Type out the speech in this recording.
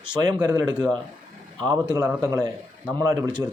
സ്വയം കരുതലെടുക്കുക. ആപത്തുകൾ അനർത്ഥങ്ങളെ നമ്മളായിട്ട് വിളിച്ചു വരുത്തുക.